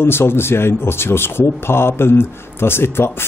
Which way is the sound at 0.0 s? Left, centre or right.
Left.